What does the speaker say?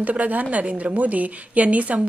पंतप्रधान नरेंद्र मोदी यांनी.